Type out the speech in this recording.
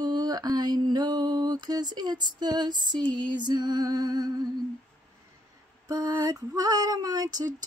I know, 'cause it's the season. But what am I to